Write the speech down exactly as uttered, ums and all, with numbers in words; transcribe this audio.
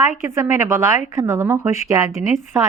Herkese merhabalar, kanalıma hoş geldiniz.